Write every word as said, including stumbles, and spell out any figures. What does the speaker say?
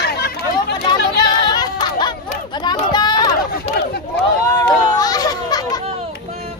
Oh, panalo na! Panalo na!